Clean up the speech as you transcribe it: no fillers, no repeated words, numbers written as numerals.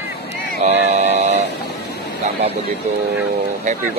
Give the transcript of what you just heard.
Tampak begitu happy.